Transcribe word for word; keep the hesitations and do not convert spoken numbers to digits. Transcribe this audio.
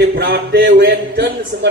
Prate wenten.